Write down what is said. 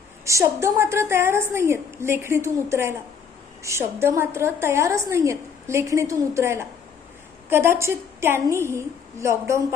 शब्द मात्र तयारच नाहीयेत लेखणीतून उतरायला. शब्द मात्र तयारच नाहीयेत लेखणीतून उतरायला. कदाचित त्यांनीही लॉकडाऊन.